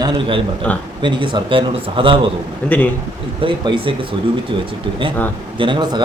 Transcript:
ഞാനൊരു കാര്യം പറയട്ടെ, ഇപ്പൊ എനിക്ക് സർക്കാരിനോട് സഹതാപം തോന്നുന്നു. എന്തിന്? ഇത്രയും പൈസയൊക്കെ സ്വരൂപിച്ച് വെച്ചിട്ട് ജനങ്ങളെ.